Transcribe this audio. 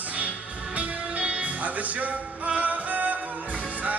Are the shows.